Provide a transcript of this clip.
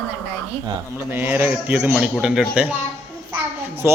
നമ്മൾ നേരെ എത്തിയത് മണിക്കൂട്ടന്റെ അടുത്തെ.